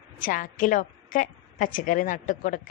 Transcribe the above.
ചാക്കിലൊക്കെ പച്ചക്കറി നട്ടു കൊടുക്കുക.